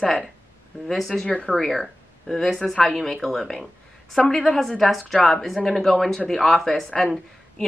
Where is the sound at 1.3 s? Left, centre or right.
Left.